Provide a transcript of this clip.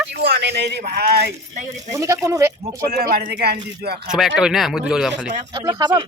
আনে নাই রে ভাই। ভূমিকা কোন রে? মুখ করলে বাড়ি থেকে আনি দিছু। সবাই একটা করে না, মুই দুটো দিলাম খালি। আপনার খাবার।